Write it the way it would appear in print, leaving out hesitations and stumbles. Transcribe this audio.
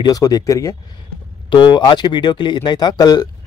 Videos को देखते रहिए। तो आज के वीडियो के लिए इतना ही था। कल।